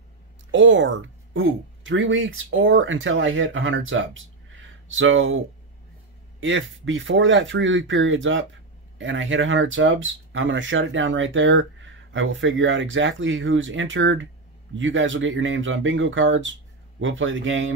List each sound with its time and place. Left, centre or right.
0.5 s speech: right
6.4 s speech: right